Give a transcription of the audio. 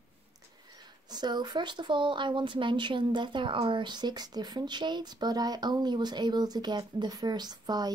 So first of all, I want to mention that there are 6 different shades, but I only was able to get the first 5.